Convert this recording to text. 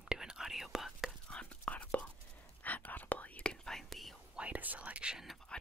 To an audiobook on Audible. At Audible, you can find the widest selection of